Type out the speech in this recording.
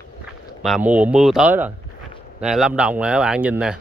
Mà mùa mưa tới rồi. Nè Lâm Đồng nè các bạn nhìn nè.